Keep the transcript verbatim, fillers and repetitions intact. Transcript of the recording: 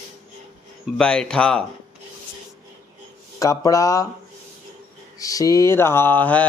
बैठा। कपड़ा सी रहा है।